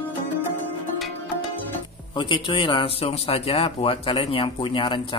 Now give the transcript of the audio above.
Oke cuy, langsung saja buat kalian yang punya rencana.